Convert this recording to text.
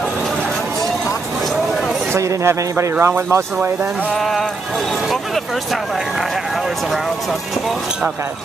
So you didn't have anybody to run with most of the way then? Over the first half, I was around some people. Okay.